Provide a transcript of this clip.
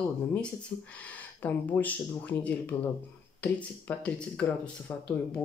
Холодным месяцем. Там больше 2 недель было 30 по 30 градусов, а то и больше.